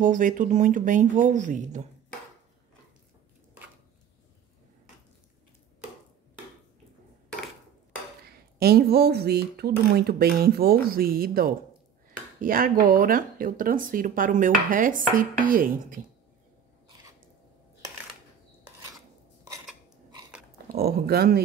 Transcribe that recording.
Envolver tudo muito bem envolvido. Envolvi tudo muito bem envolvido, ó. E agora, eu transfiro para o meu recipiente. Organizo.